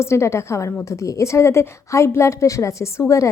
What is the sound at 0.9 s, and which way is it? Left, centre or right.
A woman's voice, left.